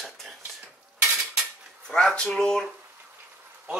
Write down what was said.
Atent. Fraților,